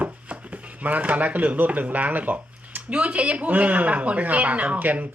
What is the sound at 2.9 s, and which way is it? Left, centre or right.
Speech, right.